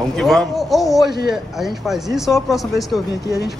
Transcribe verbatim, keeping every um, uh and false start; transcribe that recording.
Vamos que vamos. Ou, ou hoje a gente faz isso, ou a próxima vez que eu vim aqui a gente